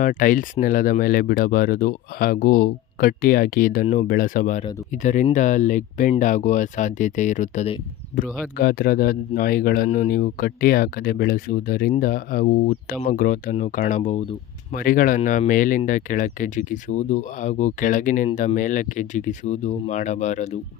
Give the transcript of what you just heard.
Tiles ನೆಲದ ಮೇಲೆ ಬಿಡಬಾರದು ಹಾಗೂ ಕಟ್ಟಿ ಹಾಕಿ ಇದನ್ನು ಬೆಳೆಸಬಾರದು. ಇದರಿಂದ ಲೆಗ್ ಬೆಂಡ್ ಆಗುವ ಸಾಧ್ಯತೆ ಇರುತ್ತದೆ. ಬೃಹತ್ ಗಾತ್ರದ ನಾಯಿಗಳನ್ನು ನೀವು ಕಟ್ಟಿ ಹಾಕದೆ ಬೆಳೆಸುವುದರಿಂದ ಅವು ಉತ್ತಮ ಗ್ರೋತನ್ನು ಕಾಣಬಹುದು. ಮರಿಗಳನ್ನು ಮೇಲಿಂದ ಕೆಳಕ್ಕೆ ಜಿಗಿಸುವುದು ಹಾಗೂ ಕೆಳಗಿನಿಂದ ಮೇಲಕ್ಕೆ ಜಿಗಿಸುವುದು ಮಾಡಬಾರದು.